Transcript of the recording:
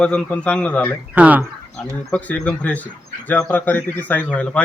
वजन पण चांगलं झालंय आणि पक्षी एकदम फ्रेश आहे. ज्या प्रकारे त्याची साईज व्हायला पाहिजे.